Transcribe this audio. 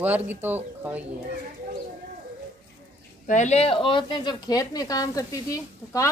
ग्वार की तो खावे ही है। पहले औरतें जब खेत में काम करती थी तो काम।